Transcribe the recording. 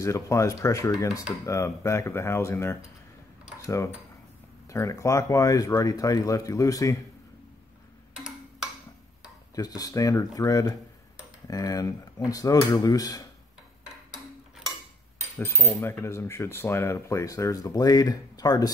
It applies pressure against the back of the housing there. So turn it clockwise, righty-tighty, lefty-loosey. Just a standard thread. And once those are loose, this whole mechanism should slide out of place. There's the blade. It's hard to